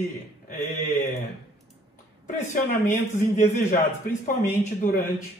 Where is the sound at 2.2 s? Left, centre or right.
Left.